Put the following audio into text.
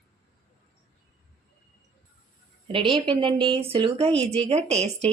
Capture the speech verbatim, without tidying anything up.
Ready అయిపోయిందండి. సులువుగా, ఈజీగా, టేస్టీ.